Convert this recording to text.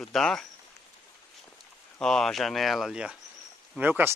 Ajudar. Ó, a janela ali, ó. Meu castelo.